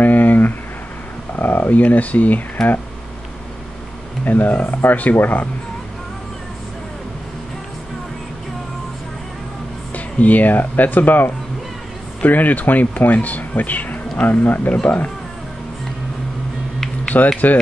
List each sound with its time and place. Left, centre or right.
0.0 s a sound: left
1.7 s speech: left
4.2 s speech: left
9.9 s speech: left
17.1 s speech: left